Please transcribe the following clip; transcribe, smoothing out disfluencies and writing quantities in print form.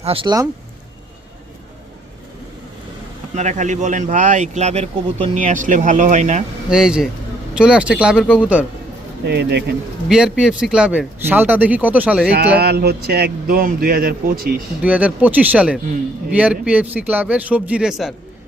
আসলাম। আপনারা খালি বলেন ভাই ক্লাবের কবুতর নিয়ে আসলে ভালো হয় না। এই যে চলে আসছে ক্লাবের কবুতর। এই দেখেন। বিআরপিএফসি ক্লাবের। সালটা দেখি কত সালের এই ক্লাব? সাল হচ্ছে একদম 2025। 2025 সালের। বিআরপিএফসি ক্লাবের সবজি রেসার।